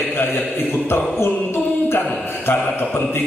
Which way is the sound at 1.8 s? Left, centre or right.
Left.